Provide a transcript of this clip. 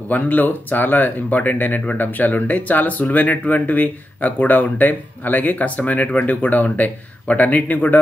1లో చాలా ఇంపార్టెంట్ అయినటువంటి అంశాలు ఉంటాయి. చాలా సులువైనటువంటివి కూడా ఉంటాయి, అలాగే కష్టమైనటువంటివి కూడా ఉంటాయి. వాటన్నిటిని కూడా.